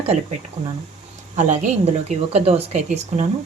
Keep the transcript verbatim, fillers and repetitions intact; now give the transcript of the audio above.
కలిపి పెట్టుకున్నాను. అలాగే ఇందులోకి ఒక దోసకాయ తీసుకున్నాను.